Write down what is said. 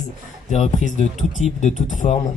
Des reprises de tout type, de toute forme.